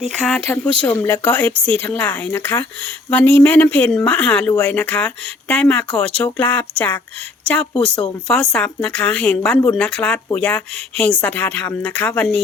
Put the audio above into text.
ดีค่ะท่านผู้ชมและก็ FC ทั้งหลายนะคะ วันนี้แม่น้ำเพนมหารวยนะคะ ได้มาขอโชคลาภจากเจ้าปู่โสมเฝ้าทรัพย์นะคะ แห่งบ้านบุญนคราชปู่ย่าแห่งสถาธรรมนะคะ วันนี้